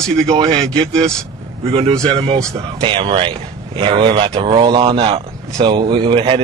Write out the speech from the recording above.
To go ahead and get this. We're gonna do this NMO style. Damn right. Yeah, we're about to roll on out. So we're headed.